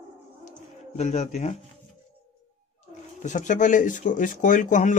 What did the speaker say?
डल जाती है। तो सबसे पहले इस कोयल को हम